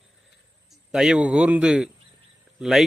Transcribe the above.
தயவு கூர்ந்து லைக்.